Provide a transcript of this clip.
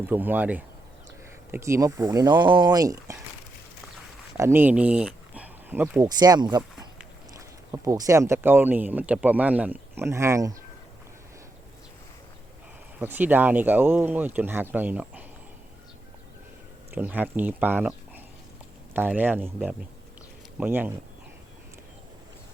ท่วมหัวเด้ ตะกี้มาปลูกน้อยๆ อันนี้นี่มาปลูกแซมครับ มาปลูกแซมแต่เก่านี่ มันจะประมาณนั้น มันห่าง บักสีดานี่ก็โอ้ยจนหักหน่อยเนาะ จนหักหนีปลาเนาะ ตายแล้วนี่แบบนี้บ่ยั่ง